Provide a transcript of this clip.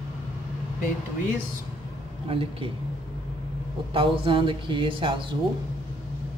Feito isso, olha aqui. Vou tá usando aqui esse azul.